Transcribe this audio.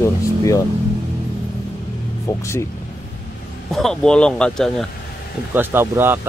Spion Voxy. Wah, bolong kacanya. Ini bekas tabrakan.